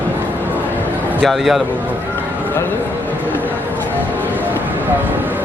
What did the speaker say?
Gel gel, buldum. Nerede?